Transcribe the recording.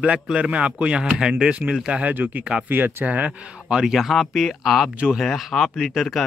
Black colour में आपको यहाँ हैंडरेस्ट मिलता है जो कि काफ़ी अच्छा है। और यहाँ पे आप जो है हाफ लीटर का